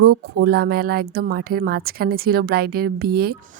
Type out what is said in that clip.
খোলামেলা একদম মাঠের মাঝখানে ছিল ব্রাইডের বিয়ে।